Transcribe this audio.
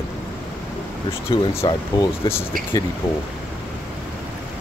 There's two inside pools. This is the kiddie pool.